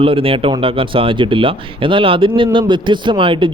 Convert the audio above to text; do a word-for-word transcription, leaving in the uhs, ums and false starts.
ഒരു നേട്ടം ഉണ്ടാക്കാൻ സാധിച്ചിട്ടില്ല. എന്നാൽ അതിൽ നിന്നും വ്യത്യസ്തമായിട്ട്.